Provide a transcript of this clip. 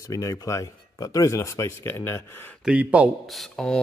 To be no play, but there is enough space to get in there. The bolts are